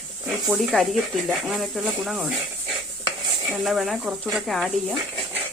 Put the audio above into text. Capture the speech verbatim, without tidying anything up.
ഈ പൊടി കരിയത്തില്ല, അങ്ങനെയൊക്കെയുള്ള ഗുണങ്ങളുണ്ട്. എണ്ണ വേണമെങ്കിൽ കുറച്ചുകൂടെയൊക്കെ ആഡ് ചെയ്യാം.